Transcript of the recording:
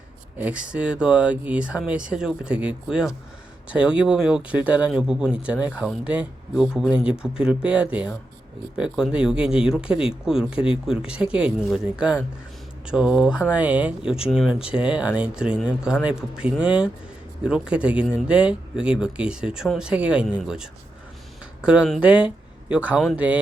X 더하기 3의 세제곱이 되겠고요. 자, 여기 보면 요 길다란 요 부분 있잖아요. 가운데 요 부분에 이제 부피를 빼야 돼요. 여기 뺄 건데 요게 이제 이렇게도 있고 이렇게도 있고 이렇게 세 개가 있는 거니까 저 하나의 요 직육면체 안에 들어있는 그 하나의 부피는 이렇게 되겠는데 여기 몇 개 있어요? 총 세 개가 있는 거죠. 그런데 요 가운데.